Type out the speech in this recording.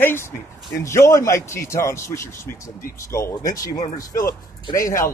Taste me. Enjoy my Teton Swisher Sweets and Deep Skull. And then she murmurs, Philip, it ain't how